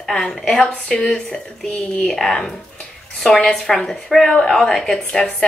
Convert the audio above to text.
It helps soothe the soreness from the throat, all that good stuff.